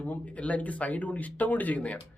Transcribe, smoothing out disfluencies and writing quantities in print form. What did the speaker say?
എല്ലാം എനിക്ക് സൈഡ് കൊണ്ട് ഇഷ്ടം കൊണ്ട് ചെയ്യുന്നതാണ്.